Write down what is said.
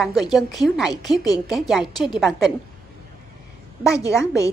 Người dân khiếu nại khiếu kiện kéo dài trên địa bàn tỉnh. Ba dự án bị.